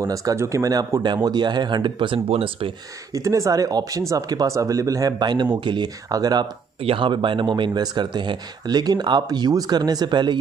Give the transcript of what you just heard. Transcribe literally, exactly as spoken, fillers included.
Bonus का, जो कि मैंने आपको डेमो दिया है hundred percent bonus पे। इतने सारे ऑप्शंस आपके पास अवेलेबल हैं बाइनोमो के लिए अगर आप यहाँ पे बाइनोमो में इन्वेस्ट करते हैं। लेकिन आप यूज़ करने से पहले।